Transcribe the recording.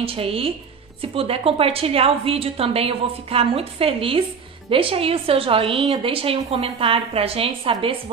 Aí. Se puder compartilhar o vídeo também, eu vou ficar muito feliz. Deixa aí o seu joinha, deixa aí um comentário pra gente saber se